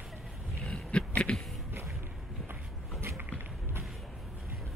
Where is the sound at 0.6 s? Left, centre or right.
Left.